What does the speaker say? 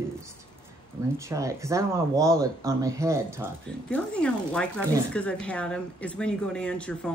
I'm going to try it because I don't want a wallet on my head talking. The only thing I don't like about these, because I've had them, is when you go to answer your phone.